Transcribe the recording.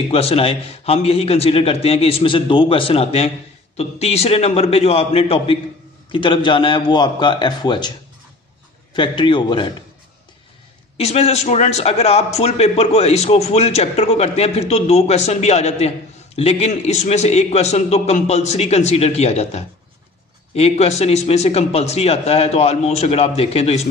Question आए, हम यही कंसीडर करते हैं कि इसमें से दो क्वेश्चन आते हैं। तो तीसरे नंबर पे जो आपने टॉपिक की तरफ जाना है वो आपका FOH, factory overhead. इसमें से स्टूडेंट्स अगर आप फुल पेपर को, इसको फुल चैप्टर को करते हैं फिर तो दो क्वेश्चन भी आ जाते हैं, लेकिन इसमें से एक क्वेश्चन तो कंपलसरी कंसीडर किया जाता है, एक क्वेश्चन इसमें से कंपलसरी आता है। तो ऑलमोस्ट अगर आप देखें तो इसमें।